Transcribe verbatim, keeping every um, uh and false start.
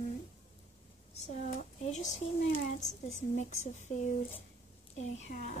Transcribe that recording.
So I just feed my rats this mix of food. I have.